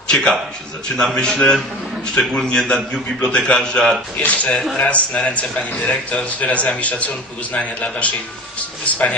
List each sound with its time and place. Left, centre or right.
0.1 s a man's voice: centre
4.2 s speech: left